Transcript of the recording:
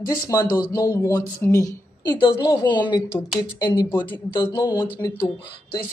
This man does not want me. He does not even want me to date anybody. He does not want me to.